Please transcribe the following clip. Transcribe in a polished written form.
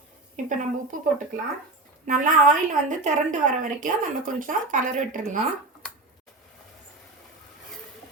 இப்போ நம்ம உப்பு போட்டுக்கலாம். நல்லா ஆயில் வந்து திரண்டு வர வரைக்கும் நம்ம கொஞ்சம் கலர் விட்டுடலாம்.